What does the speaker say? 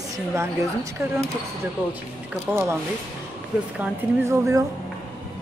Şimdi ben gözümü çıkarıyorum. Çok sıcak oldu çünkü kapalı alandayız. Burası kantinimiz oluyor.